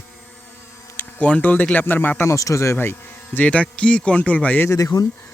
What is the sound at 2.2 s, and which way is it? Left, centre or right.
Speech, left.